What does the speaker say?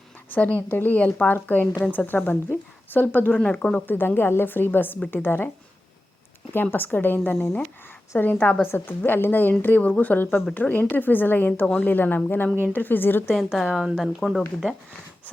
ಸರಿ ಅಂತೇಳಿ ಅಲ್ಲಿ ಪಾರ್ಕ್ ಎಂಟ್ರೆನ್ಸ್ ಹತ್ರ ಬಂದ್ವಿ. ಸ್ವಲ್ಪ ದೂರ ನಡ್ಕೊಂಡು ಹೋಗ್ತಿದ್ದಂಗೆ ಅಲ್ಲೇ ಫ್ರೀ ಬಸ್ ಬಿಟ್ಟಿದ್ದಾರೆ ಕ್ಯಾಂಪಸ್ ಕಡೆಯಿಂದನೇ. ಸರಿ ಅಂತ ಆ ಬಸ್ ಹತ್ತಿದ್ವಿ. ಅಲ್ಲಿಂದ ಎಂಟ್ರಿವರೆಗೂ ಸ್ವಲ್ಪ ಬಿಟ್ಟರು. ಎಂಟ್ರಿ ಫೀಸೆಲ್ಲ ಏನು ತೊಗೊಳ್ಲಿಲ್ಲ ನಮಗೆ. ಎಂಟ್ರಿ ಫೀಸ್ ಇರುತ್ತೆ ಅಂತ ಒಂದು ಅಂದ್ಕೊಂಡು ಹೋಗಿದ್ದೆ.